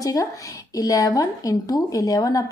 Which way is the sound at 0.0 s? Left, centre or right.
Left.